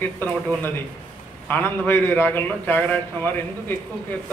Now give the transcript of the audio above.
కీర్తన ఒకటి ఉన్నది. ఆనందభైరవి రాగంలో త్యాగరాజ వారు ఎందుకు ఎక్కువ కీర్తన?